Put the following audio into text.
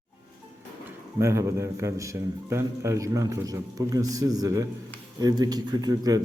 Merhaba değerli kardeşlerim. Ben Ercüment Hoca. Bugün sizlere evdeki kötülükler